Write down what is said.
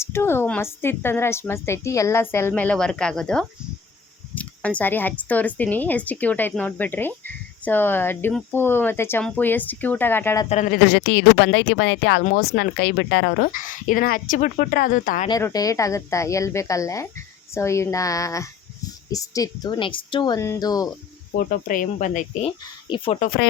ಎಷ್ಟು ಮಸ್ತ್ ಇತ್ತಂದ್ರೆ ಅಷ್ಟು ಮಸ್ತ್ ಐತಿ. ಎಲ್ಲ ಸೆಲ್ ಮೇಲೆ ವರ್ಕ್ ಆಗೋದು. ಒಂದು ಸಾರಿ ಹಚ್ಚಿ ತೋರಿಸ್ತೀನಿ, ಎಷ್ಟು ಕ್ಯೂಟ್ ಐತೆ ನೋಡಿಬಿಡ್ರಿ. ಸೊ ಡಿಂಪು ಮತ್ತು ಚಂಪು ಎಷ್ಟು ಕ್ಯೂಟಾಗಿ ಆಟ ಆಡತ್ತಾರಂದ್ರೆ ಇದ್ರ ಜೊತೆ ಇದು ಬಂದೈತಿ ಬಂದೈತಿ, ಆಲ್ಮೋಸ್ಟ್ ನನ್ನ ಕೈ ಬಿಟ್ಟಾರ ಅವರು. ಇದನ್ನು ಹಚ್ಚಿ ಬಿಟ್ಬಿಟ್ರೆ ಅದು ತಾನೇ ರೊಟೇಟ್ ಆಗುತ್ತೆ ಎಲ್ಲಿ ಬೇಕಲ್ಲೇ. ಸೊ ಇವನ್ನ ಇಷ್ಟಿತ್ತು. ನೆಕ್ಸ್ಟು ಒಂದು ಫೋಟೋ ಫ್ರೇಮ್ ಬಂದೈತಿ. ಈ ಫೋಟೋ ಫ್ರೇಮ್.